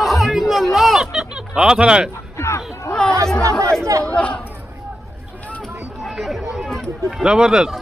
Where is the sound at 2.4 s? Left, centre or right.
Left.